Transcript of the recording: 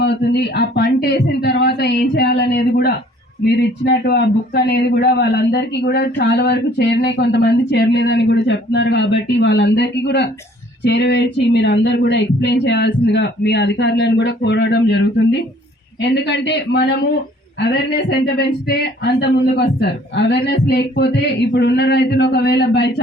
అవుతుంది. ఆ పంట వేసిన తర్వాత ఏం చేయాలనేది కూడా మీరు ఇచ్చినట్టు ఆ బుక్ అనేది కూడా వాళ్ళందరికీ కూడా చాలా వరకు చేరినాయి, కొంతమంది చేరలేదని కూడా చెప్తున్నారు. కాబట్టి వాళ్ళందరికీ కూడా చేరవేర్చి మీరు అందరు కూడా ఎక్స్ప్లెయిన్ చేయాల్సిందిగా మీ అధికారులను కూడా కోరడం జరుగుతుంది. ఎందుకంటే మనము అవేర్నెస్ ఎంత పెంచితే అంత ముందుకు వస్తారు. అవేర్నెస్ లేకపోతే ఇప్పుడు ఉన్న రైతులు ఒకవేళ బై